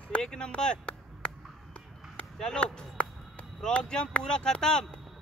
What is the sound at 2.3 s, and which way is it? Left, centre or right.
Speech, centre.